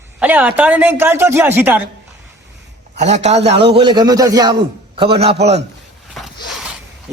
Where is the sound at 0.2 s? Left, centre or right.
Centre.